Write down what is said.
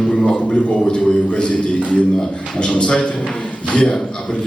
Будем опубликовывать его и в газете, и на нашем сайте. Є.